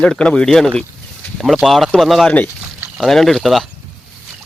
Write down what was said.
എടുക്കണ വീഡിയോ ആണിത്. നമ്മൾ പാടത്ത് വന്ന കാരണേ അങ്ങനെ എടുത്തതാ.